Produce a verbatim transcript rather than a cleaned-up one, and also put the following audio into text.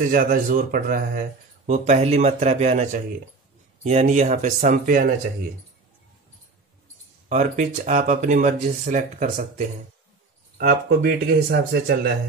ज़्यादा जोर पड़ रहा है वो पहली मात्रा पे आना चाहिए, यानी यहाँ पे सम पे आना चाहिए। और पिच आप अपनी मर्जी से सिलेक्ट कर सकते हैं, आपको बीट के हिसाब से चलना है।